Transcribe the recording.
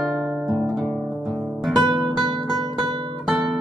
(no speech)